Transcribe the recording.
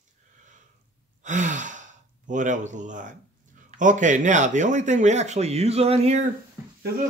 Boy, that was a lot. Okay, now the only thing we actually use on here is this.